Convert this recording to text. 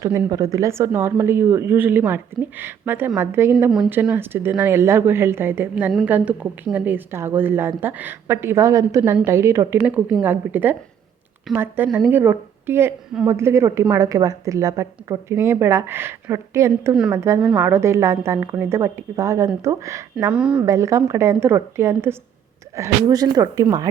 ಅಷ್ಟೊಂದೇನು ಬರೋದಿಲ್ಲ. So normally usually ಮಾಡ್ತೀನಿ. ಮತ್ತು ಮದುವೆಗಿಂತ ಮುಂಚೆಯೂ ಅಷ್ಟಿದ್ದೆ, ನಾನು ಎಲ್ಲರಿಗೂ ಹೇಳ್ತಾಯಿದ್ದೆ ನನಗಂತೂ ಕುಕ್ಕಿಂಗ್ ಅಂದರೆ ಇಷ್ಟ ಆಗೋದಿಲ್ಲ ಅಂತ. ಬಟ್ ಇವಾಗಂತೂ ನನ್ನ ಡೈಲಿ ರೊಟೀನೇ ಕುಕ್ಕಿಂಗ್ ಆಗಿಬಿಟ್ಟಿದೆ. ಮತ್ತು ನನಗೆ ರೊಟ್ಟಿ ಮೊದಲಿಗೆ ರೊಟ್ಟಿ ಮಾಡೋಕ್ಕೆ ಬರ್ತಿರಲಿಲ್ಲ. ಬಟ್ ರೊಟ್ಟಿನೇ ಬೇಡ, ರೊಟ್ಟಿ ಅಂತೂ ನಾನು ಮದುವೆ ಆದಮೇಲೆ ಮಾಡೋದೇ ಇಲ್ಲ ಅಂತ ಅಂದ್ಕೊಂಡಿದ್ದೆ. ಬಟ್ ಇವಾಗಂತೂ ನಮ್ಮ ಬೆಲ್ಗಾಮ್ ಕಡೆ ಅಂತೂ ರೊಟ್ಟಿ ಅಂತೂ ಯೂಶ್ವಲಿ ರೊಟ್ಟಿ ಮಾಡಿ.